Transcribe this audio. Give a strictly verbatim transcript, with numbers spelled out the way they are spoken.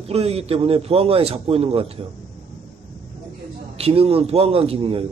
부러지기 때문에 보안관이 잡고 있는 것 같아요. 기능은 보안관 기능이에요. 이거.